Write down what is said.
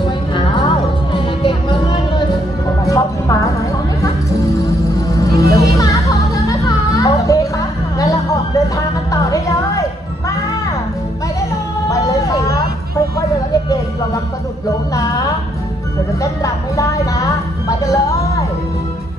อ้าว เก่งมากๆเลย ชอบพี่ม้าไหม พี่ม้าพร้อมแล้วนะคะ โอเคครับงั้นเราออกเดินทางกันต่อได้เลย มา ไปได้เลย ไปเลยครับ ค่อยๆเดินแล้วเด็กๆระวังสะดุดล้มนะ เดี๋ยวจะเต้นรำไม่ได้นะ ไปกันเลย